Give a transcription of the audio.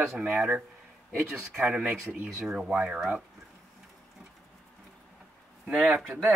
Doesn't matter. It just kind of makes it easier to wire up. And then after